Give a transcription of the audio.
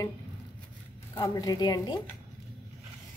Omelette ready అండి.